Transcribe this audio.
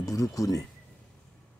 Burúkú ni.